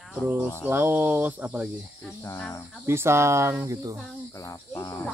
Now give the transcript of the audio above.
Terus laos, apalagi? Pisang. Pisang gitu. Kelapa.